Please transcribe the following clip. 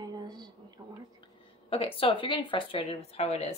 I know this isn't gonna work. Okay, so if you're getting frustrated with how it is,